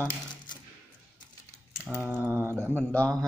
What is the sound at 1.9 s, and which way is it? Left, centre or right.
Typing, right.